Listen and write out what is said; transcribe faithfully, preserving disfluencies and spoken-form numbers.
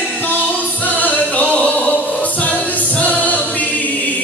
कौसरो सलसबीलो।